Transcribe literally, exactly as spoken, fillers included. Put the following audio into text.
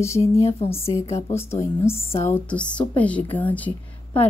Virginia Fonseca apostou em um salto super gigante para